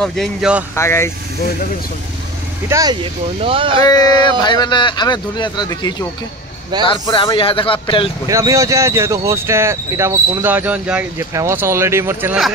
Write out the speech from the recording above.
ଜାନିଛ, high guys. ଇଟା ଇଏ ଗୋବିନ୍ଦ। ଆରେ ଭାଇମାନେ, ଆମେ ଧନୁଯାତ୍ରା ଦେଖେଇଛୁ, ଓକେ। ତାରପରେ ଆମେ ଏହା ଦେଖବା ପେଟେଲ। ଏଟା ମୁଇଁ ଅଛେ, ଯେହେତୁ ହୋଷ୍ଟ ହେ, ଏଟା ମୋ କୁଣଦା ଅଛନ୍, ଯାହା ଯେ ଫେମସ୍ ଅଲରେଡି ମୋର୍ ଚ୍ୟାନେଲରେ।